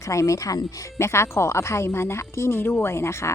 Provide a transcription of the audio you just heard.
ใครไม่ทันแม่ค้าขออภัยมาณที่นี้ด้วยนะคะ